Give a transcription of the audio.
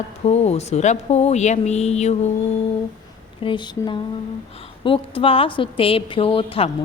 భూసురభూయమీయుః. Krishna. ఉక్త్వా సుతేభ్యోథ.